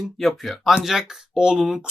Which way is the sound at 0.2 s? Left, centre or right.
Centre.